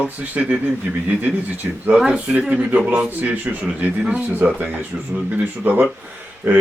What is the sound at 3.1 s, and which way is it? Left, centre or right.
Speech, right.